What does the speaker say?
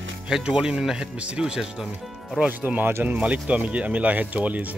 Head jowali nina head mistri hoise aji to ami. Aro aji to mahajan malik to ami la head jowali ase.